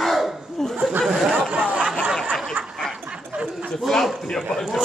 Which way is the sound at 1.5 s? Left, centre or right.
Right.